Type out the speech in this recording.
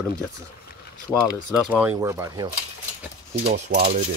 Them just to swallow it. So that's why I ain't worried about him. He gonna swallow it.